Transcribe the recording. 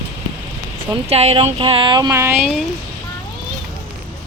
สนใจรองเท้าไหม